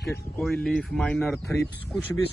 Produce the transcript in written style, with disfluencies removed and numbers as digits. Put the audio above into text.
कि कोई leaf miner, thrips कुछ भी।